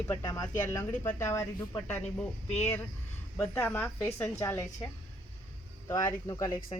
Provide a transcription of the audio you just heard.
પટ્ટામાં અત્યારે લંગડી પટ્ટાવાળી દુપટ્ટાની બહુ પેર બધામાં ફેશન ચાલે છે. તો આ રીતનું કલેક્શન.